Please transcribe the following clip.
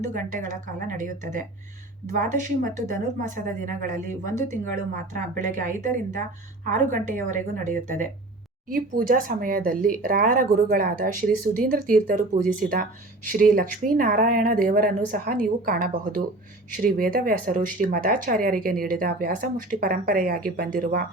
ಗಂಟೆಗಳ ಕಾಲ ನಡೆಯುತ್ತದೆ. ದ್ವಾದಶಿ ಮತ್ತು ಧನುರ್ಮಾಸದ ದಿನಗಳಲ್ಲಿ ಒಂದು ತಿಂಗಳು ಮಾತ್ರ ಬೆಳಗ್ಗೆ 5ರಿಂದ 6 ಗಂಟೆಯವರೆಗೂ ನಡೆಯುತ್ತದೆ. ಈ ಪೂಜಾ ಸಮಯದಲ್ಲಿ ರಾಯರ ಗುರುಗಳಾದ ಶ್ರೀ ಸುಧೀಂದ್ರ ತೀರ್ಥರು ಪೂಜಿಸಿದ ಶ್ರೀ ಲಕ್ಷ್ಮೀನಾರಾಯಣ ದೇವರನ್ನು ಸಹ ನೀವು ಕಾಣಬಹುದು. ಶ್ರೀ ವೇದವ್ಯಾಸರು ಶ್ರೀ ಮದಾಚಾರ್ಯರಿಗೆ ನೀಡಿದ ವ್ಯಾಸಮುಷ್ಟಿ ಪರಂಪರೆಯಾಗಿ ಬಂದಿರುವ.